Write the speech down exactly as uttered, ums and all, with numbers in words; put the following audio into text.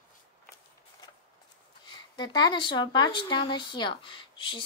The dinosaur barged down the hill. She.